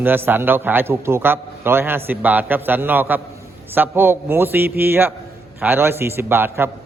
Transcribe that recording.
เนื้อสันเราขายถูกๆครับ150 บาทครับสันนอกครับสะโพกหมู CP ครับขาย140 บาทครับ